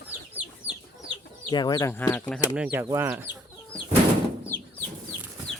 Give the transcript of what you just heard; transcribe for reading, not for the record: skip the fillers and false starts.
แยกไว้ต่างหากนะครับ เนื่องจากว่า